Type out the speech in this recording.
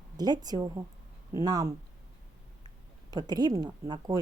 Для цього нам потрібно на кожній